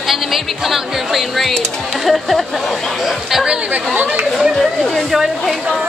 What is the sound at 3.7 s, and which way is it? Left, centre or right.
Speech, right.